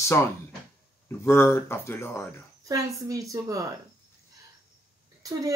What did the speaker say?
Son. The word of the Lord. Thanks be to God. Today.